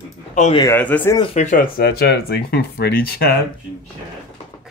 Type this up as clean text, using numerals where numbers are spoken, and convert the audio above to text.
Okay, guys, I seen this picture on Snapchat. It's like Freddy Chat. Chat.